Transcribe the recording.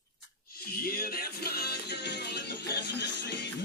Yeah, that's my girl in the passenger seat.